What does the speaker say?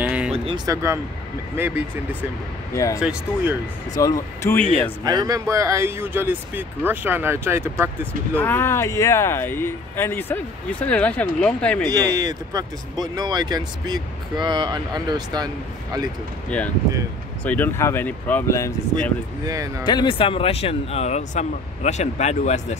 But Instagram, maybe it's in December. Yeah. So it's 2 years. It's almost 2 years, man. I remember I usually speak Russian. I try to practice with love. Ah, yeah. And you said Russian long time ago. Yeah, to practice. But now I can speak and understand a little. Yeah. Yeah. So you don't have any problems. It's everything. Yeah, no. Tell me some Russian bad words that